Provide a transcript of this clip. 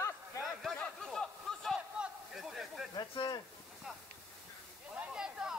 Plecy!